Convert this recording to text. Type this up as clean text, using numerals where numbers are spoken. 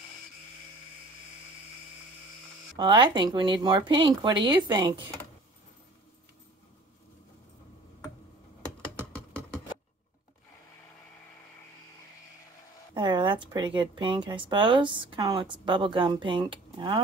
Well, I think we need more pink. What do you think? There, that's pretty good pink, I suppose. Kind of looks bubblegum pink. All